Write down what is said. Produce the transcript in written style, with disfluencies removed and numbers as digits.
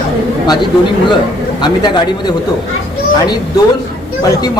माझी दोन्ही मुलं, आम्ही त्या गाडीमध्ये होतो आणि दोन पलटी.